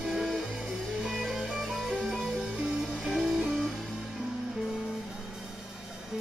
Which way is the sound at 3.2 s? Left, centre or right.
Centre.